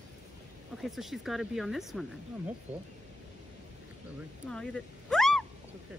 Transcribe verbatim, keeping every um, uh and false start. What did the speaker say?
Okay, so she's got to be on this one then. I'm hopeful. Really. Well, either. It's okay.